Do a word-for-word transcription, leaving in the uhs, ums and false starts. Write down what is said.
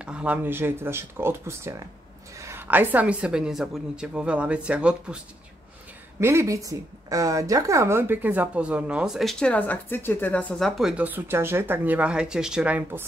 A hlavne, že je teda všetko odpustené. Aj sami sebe nezabudnite vo veľa veciach odpustiť. Milí bici, ďakujem vám veľmi pekne za pozornosť. Ešte raz, ak chcete teda sa zapojiť do súťaže, tak neváhajte, ešte vravím.